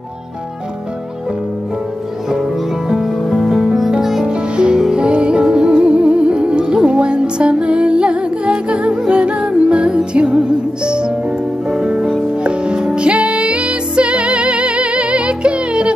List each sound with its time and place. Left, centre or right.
2.2 s music: centre
4.3 s music: right